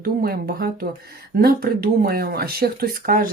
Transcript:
Думаємо, багато напридумаємо, а ще хтось скаже.